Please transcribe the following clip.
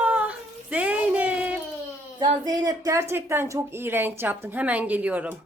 Zeynep. Ya Zeynep, gerçekten çok iğrenç yaptın. Hemen geliyorum.